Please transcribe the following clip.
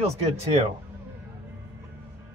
Feels good too.